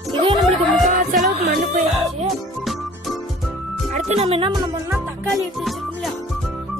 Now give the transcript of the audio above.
இதே நம்மளுக்கு முக்கால்வாசி அளவுக்கு மண்ணு போயிடுச்சு. அடுத்து நம்ம என்ன பண்ண போறோம்னா, தக்காளி எடுத்து வச்சிருக்கோம் இல்லையா,